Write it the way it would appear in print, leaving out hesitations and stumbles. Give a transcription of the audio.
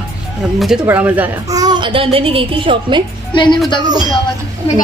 मुझे तो बड़ा मजा आया। अदा अंदर नहीं गई थी शॉप में, मैंने हुदा को पकड़ा हुआ था।